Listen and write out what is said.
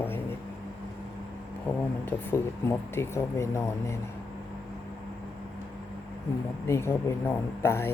อยนิด เพราะว่ามันจะฝืดมดที่เข้าไปนอนเนี่ยนะ มดนี่เข้าไปนอนตาย